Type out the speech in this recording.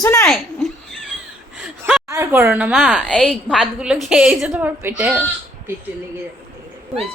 নাই আর করো না মা, এই ভাতগুলো খেয়ে এই যে তোমার পেটে পেটে লেগে যাবে।